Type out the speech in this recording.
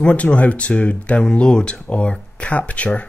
We want to know how to download or capture